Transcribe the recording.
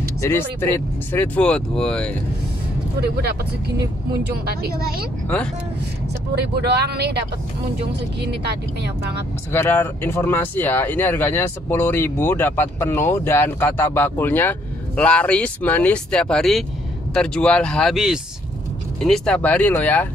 Jadi street food, woi. 10.000 dapat segini munjung tadi. Hah? 10.000 doang nih dapat munjung segini tadi, banyak banget. Sekadar informasi ya, ini harganya 10.000 dapat penuh dan kata bakulnya laris manis setiap hari terjual habis. Ini setiap hari loh ya.